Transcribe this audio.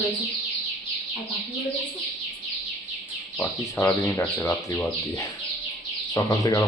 আর পাখিগুলো দেখছো? পাখি সারাদিনই ডাকছে, রাত্রি বাদ দিয়ে। সকাল থেকে।